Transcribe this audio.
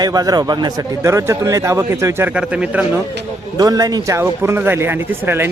बाजारावर बघण्यासाठी. दररोजच्या तुलनेत आवकेचा विचार करता मित्रांनो, दोन लाईनीची आवक पूर्ण झाली आणि तिसऱ्या लाईन.